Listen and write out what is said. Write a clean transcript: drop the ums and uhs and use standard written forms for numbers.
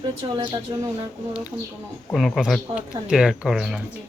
চলে, তার জন্য ওনার কোনো রকম কোনো কোনো কথা কথা নেই। কেয়ার করে না। জি।